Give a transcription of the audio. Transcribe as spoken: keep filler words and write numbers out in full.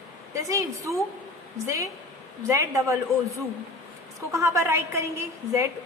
जैसे zoo, J Z double O zoo, इसको कहाँ पर राइट करेंगे? जेड।